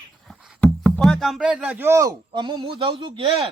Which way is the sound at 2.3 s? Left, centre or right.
Right.